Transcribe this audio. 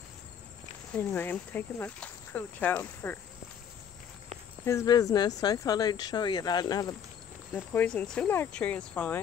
Anyway, I'm taking the pooch out for his business. I thought I'd show you that. Now the poison sumac tree is fine.